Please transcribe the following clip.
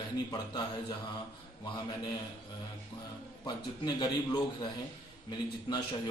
रहनी पड़ता है जहाँ वहाँ मैंने जितने गरीब लोग रहे मेरी जितना सहयोग।